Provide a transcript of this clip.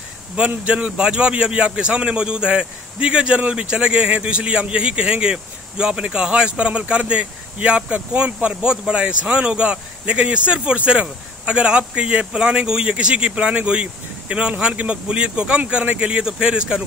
One general Bajwa भी अभी आपके सामने मौजूद है, दीगर जनरल भी चले गए हैं। तो इसलिए हम यही कहेंगे जो आपने कहा इस पर अमल कर दें, ये आपका कौम पर बहुत बड़ा एहसान होगा। लेकिन ये सिर्फ और सिर्फ अगर आपकी ये प्लानिंग हुई या किसी की प्लानिंग हुई इमरान खान की मकबूलियत को कम करने के लिए, तो फिर इसका।